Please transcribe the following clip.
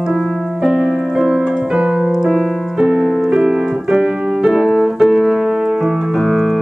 (no speech)